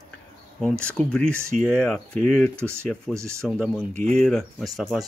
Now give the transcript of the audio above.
Vamos descobrir se é aperto, se é posição da mangueira, mas tá vazando.